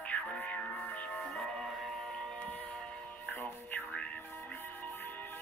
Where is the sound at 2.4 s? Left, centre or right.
Left.